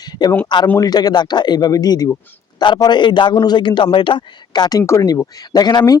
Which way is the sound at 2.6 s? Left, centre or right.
Left.